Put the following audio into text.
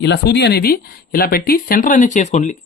ఇలా సూది అనేది ఇలా పెట్టి సెంటర్ అనేది చేసుకోండి.